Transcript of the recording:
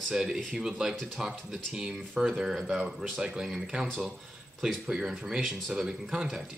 Said, if you would like to talk to the team further about recycling in the council, please put your information so that we can contact you.